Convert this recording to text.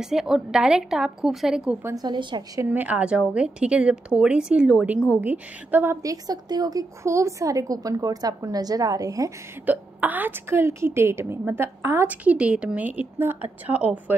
से और डायरेक्ट आप खूब सारे कूपन्स वाले सेक्शन में आ जाओगे, ठीक है। जब थोड़ी सी लोडिंग होगी तब आप देख सकते हो कि खूब सारे कूपन कोड्स आपको नज़र आ रहे हैं। तो आजकल की डेट में, मतलब आज की डेट में इतना अच्छा ऑफर।